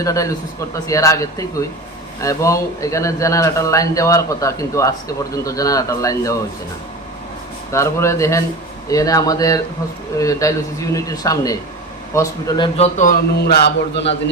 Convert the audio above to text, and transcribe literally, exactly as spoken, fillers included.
Dialysis করতেছি এর আগের থেকেই, এবং এখানে জেনারেটর লাইন দেওয়ার কথা, কিন্তু আজকে পর্যন্ত জেনারেটর লাইন দেওয়া হয়েছে না। তারপরে দেখেন, এখানে আমাদের ডায়ালিসিস ইউনিটের সামনে হসপিটালের যত নোংরা আবর্জনা জিনিস।